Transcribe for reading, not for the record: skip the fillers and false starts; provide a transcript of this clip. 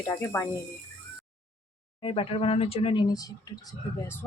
এটাকে বানিয়ে নিই। এর ব্যাটার বানানোর জন্য নিয়ে নিচ্ছি একটা রেসিপি বেসন।